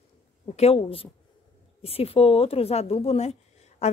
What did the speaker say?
O que eu uso. E se for outros adubos, né?